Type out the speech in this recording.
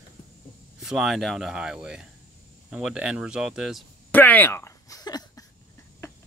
Flying down the highway. And what the end result is? BAM!